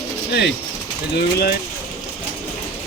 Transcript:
এই।